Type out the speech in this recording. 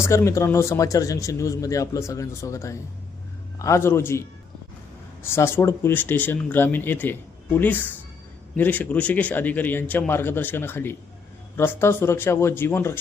नमस्कार मित्रांनो, समाचार जंक्शन न्यूजमध्ये आपलं सगळ्यांचं स्वागत आहे. आज रोजी सासवड पोलीस स्टेशन ग्रामीण येथे पोलीस निरीक्षक ऋषिकेश अधिकारी यांच्या मार्गदर्शनाखाली रस्ता सुरक्षा व जीवन रक्षा.